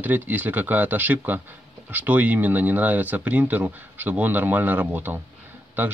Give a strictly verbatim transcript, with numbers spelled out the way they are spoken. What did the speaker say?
Если какая-то ошибка, что именно не нравится принтеру, чтобы он нормально работал.